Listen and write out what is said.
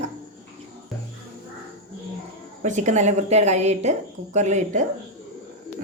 അപ്പോൾ ചിക്കൻ നല്ല വൃത്തിയായിട്ട് കഴുകിയിട്ട് കുക്കറിലിട്ട്.